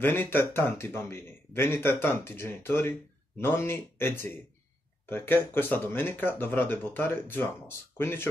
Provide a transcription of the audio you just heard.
Venite tanti bambini, venite tanti genitori, nonni e zii, perché questa domenica dovrà debuttare Zio Amos, 15.